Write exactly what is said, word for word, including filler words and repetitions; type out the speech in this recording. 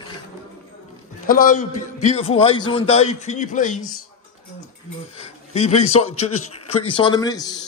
Hello, beautiful Hazel and Dave. Can you please? Can you please just quickly sign the minutes?